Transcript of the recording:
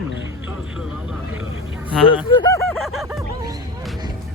Ha.